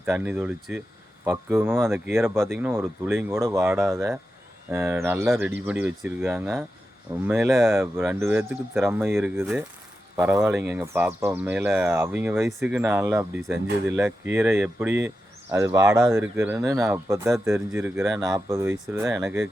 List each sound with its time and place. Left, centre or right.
0.0 s speech: centre